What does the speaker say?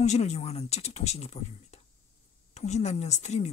통신을 이용하는 직접 통신 기법입니다. 통신 단위는 stream이고.